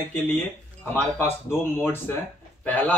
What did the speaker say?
के लिए हमारे पास दो मोड्स हैं। पहला